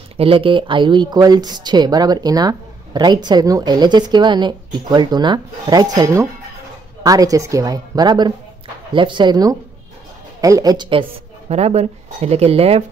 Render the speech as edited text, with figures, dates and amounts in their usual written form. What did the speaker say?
એટલે કે આયરું ઇક્વલ્સ છે, બરાબર? એના રાઈટ સાઈડનું એલએચએસ કહેવાય અને ઇક્વલ ટુના રાઈટ સાઈડનું આરએચએસ કહેવાય, બરાબર? લેફ્ટ સાઈડનું એલએચએસ, બરાબર? એટલે કે લેફ્ટ.